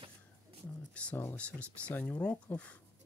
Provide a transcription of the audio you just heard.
Писалось расписание уроков.